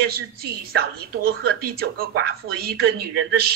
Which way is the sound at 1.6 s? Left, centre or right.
Right.